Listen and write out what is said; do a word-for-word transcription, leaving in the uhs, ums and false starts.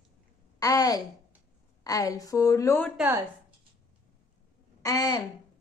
L. L for lotus. M.